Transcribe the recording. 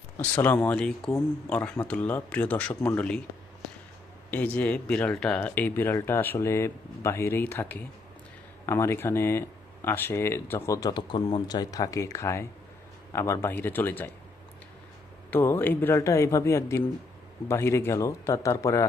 আসসালামু আলাইকুম রহমতুল্লাহ। প্রিয় দর্শক মণ্ডলী, এই যে বিড়ালটা, এই বিড়ালটা আসলে বাহিরেই থাকে। আমার এখানে আসে, যতক্ষণ মন চায় থাকে, খায়, আবার বাহিরে চলে যায়। তো এই বিড়ালটা এইভাবেই একদিন বাহিরে গেল, তারপরে।